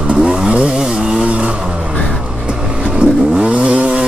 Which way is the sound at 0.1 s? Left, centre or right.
Right.